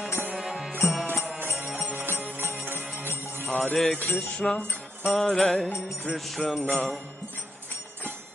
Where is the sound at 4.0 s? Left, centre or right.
Left.